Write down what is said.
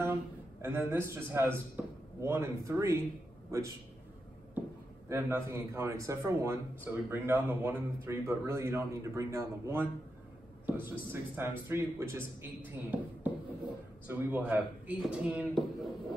And then this just has 1 and 3, which they have nothing in common except for 1. So we bring down the 1 and the 3, but really you don't need to bring down the 1. So it's just 6 times 3, which is 18. So we will have 18.